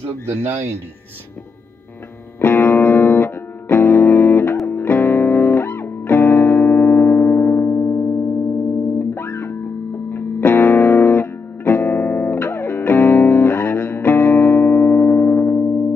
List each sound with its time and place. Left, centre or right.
2.4 s music: left